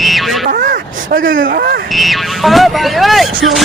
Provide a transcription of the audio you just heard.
Ah! Ay, ay, ay, ah!